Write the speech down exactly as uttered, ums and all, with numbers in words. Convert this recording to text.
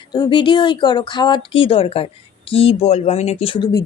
তুমি ভিডিওই করো, খাওয়ার কী দরকার? কী বলবো, আমি নাকি শুধু।